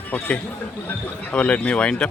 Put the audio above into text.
Okay, അപ്പോൾ let me wind up.